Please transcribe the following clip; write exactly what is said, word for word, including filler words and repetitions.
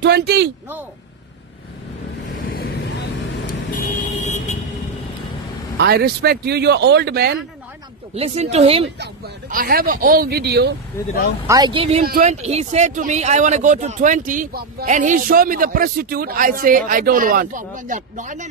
Twenty? No. I respect you, you're old man. Listen to him. I have an old video. I give him twenty. He said to me, I want to go to twenty. And he showed me the prostitute. I say, I don't want. Nhật nói.